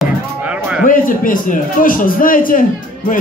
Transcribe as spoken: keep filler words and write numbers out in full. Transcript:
Вы эти песни точно знаете. Вы